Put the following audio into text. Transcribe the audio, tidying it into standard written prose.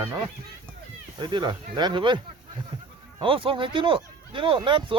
เนาะ ไปดิล่ะ แล่นขึ้นไป เอา ส่งให้จิโน่ จิโน่แล่นส